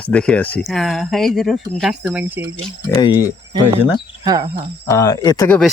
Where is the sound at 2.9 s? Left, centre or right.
Centre.